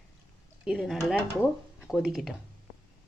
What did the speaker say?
இது நல்லா இப்போது கொதிக்கட்டும்.